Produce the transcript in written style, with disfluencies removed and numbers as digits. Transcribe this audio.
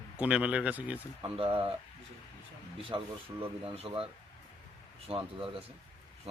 কোন এমএলএর কাছে গিয়েছেন? আমরা বিশালগড় 16 বিধানসভার সুমন্তদার কাছে।